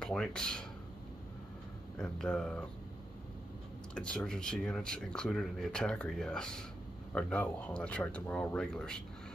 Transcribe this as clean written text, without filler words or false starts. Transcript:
Points and insurgency units included in the attack, or yes? Or no? Oh, that's right, them are all regulars.